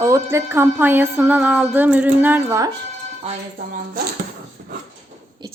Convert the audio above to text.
Outlet kampanyasından aldığım ürünler var aynı zamanda.